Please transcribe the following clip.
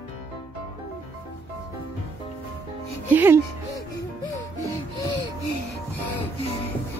Gel.